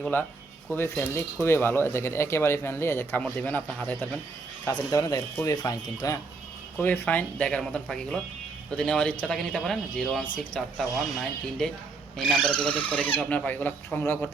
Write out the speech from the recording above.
এগুলা খুবই ফ্রেন্ডলি, খুবই ভালো। দেখেন একেবারে ফ্রেন্ডলি, এই যে কামড় দিবেন, আপনার হাতে পারবেন, কাছে নিতে পারেন। দেখেন খুবই ফাইন কিন্তু, হ্যাঁ খুবই ফাইন দেখার মতন পাখিগুলো। যদি নেওয়ার ইচ্ছা থাকে নিতে পারেন। 016411938 এই নাম্বারে যোগাযোগ করে কিন্তু আপনার পাখিগুলো সংগ্রহ করতে।